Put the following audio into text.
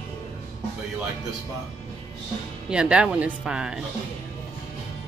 But you like this spot? Yeah, that one is fine. Okay.